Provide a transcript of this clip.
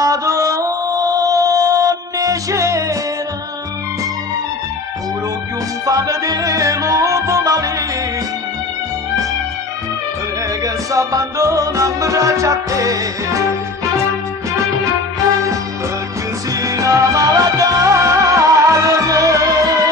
Madonna 'e cera, pure 'o cchiù 'nfame d' 'e lupe maligni, prega e s'abbandona 'mbraccio a te, pecché si' na mala carne,